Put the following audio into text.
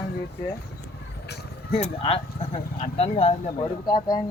చూస్తే అంటాను కాదులే. పొడుపు తాత.